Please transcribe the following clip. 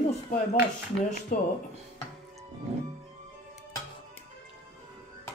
Pa je baš nešto.